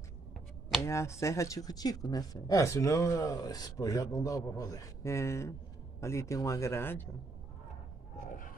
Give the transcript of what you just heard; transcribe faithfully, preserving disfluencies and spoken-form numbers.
É a Serra Tico-Tico, né, Serra? É, senão esse projeto não dava pra fazer. É. Ali tem uma grade, ó.